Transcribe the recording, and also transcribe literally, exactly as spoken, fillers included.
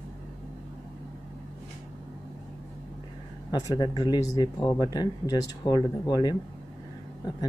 After that, release the power button, just hold the volume up and